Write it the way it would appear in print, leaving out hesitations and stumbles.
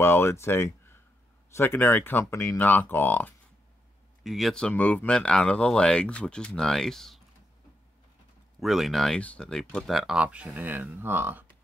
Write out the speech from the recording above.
Well, it's a secondary company knockoff. You get some movement out of the legs, which is nice. Really nice that they put that option in, huh?